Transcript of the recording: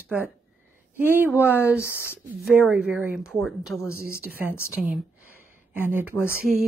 But he was very, very important to Lizzie's defense team. And it was he